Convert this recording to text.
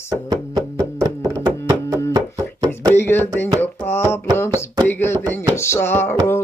He's bigger than your problems, bigger than your sorrows.